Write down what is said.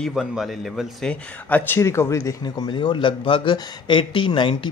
1 वाले लेवल से अच्छी रिकवरी देखने को मिली और लगभग 80-90।